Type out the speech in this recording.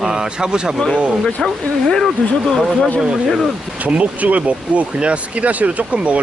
아, 샤브샤브로. 그러니까 이거 회로 드셔도 좋아하시는 분 회로. 전복죽을 먹고 그냥 스키다시로 조금 먹을.